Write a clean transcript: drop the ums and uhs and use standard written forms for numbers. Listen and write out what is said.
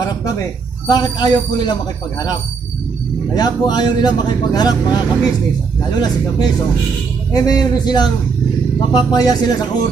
Harap kami, bakit ayaw po nila makipagharap? Kaya po ayaw nila makipagharap, mga kabisnes, lalo na si Kapeso, eh mayroon silang mapapaya sila sa